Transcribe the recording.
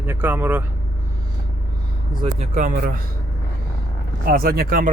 Задня камера. Задня камера. А, задня камера.